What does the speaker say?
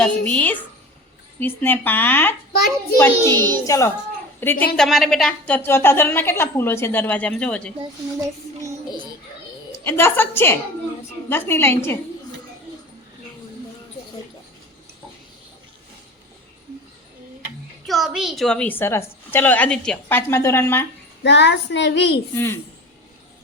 10, 20, 20 ને 5 25. ચલો રિતિક, તમારે બેટા ચોથા ધોરણમાં કેટલા ફૂલો છે દરવાજામાં? જોવો છે. 10 ને 10. એ 10 જ છે, 10ની લાઈન છે. 24. 24, સરસ. ચલો આદિત્ય, પાંચમા ધોરણમાં? 10 ને 20.